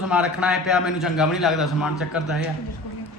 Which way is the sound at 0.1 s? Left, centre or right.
Centre.